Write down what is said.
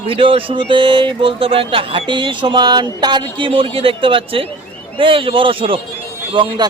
Video শুরুতেই বলতে পারেন একটা হাটি সমান টার্কি মুরগি দেখতে পাচ্ছি, বেশ বড় সড়ো এবং।